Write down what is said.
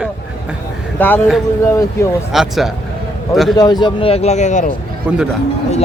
দাঁত হলে বুঝতে যাবে কি অবস্থা। আচ্ছা। ওই দুটো হয়েছে আপনার 1,11,000। কোন দুটা? ওই।